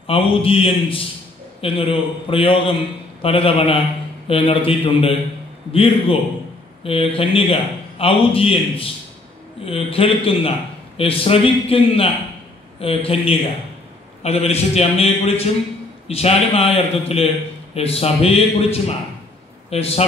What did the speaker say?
ഔദിയൻസ് എന്നൊരു പ്രയോഗം പലതവണ നടത്തിയിട്ടുണ്ട്. വീർഗോ കന്യക, ഔദിയൻസ് കേൾക്കുന്ന, ശ്രവിക്കുന്ന കന്യക. അത് പരിശുദ്ധ അമ്മയെക്കുറിച്ചും വിശാലമായ അർത്ഥത്തിൽ സഭയെക്കുറിച്ചുമാണ്.